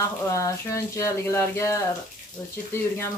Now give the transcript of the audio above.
Shunchaliklarga chetda yurgan.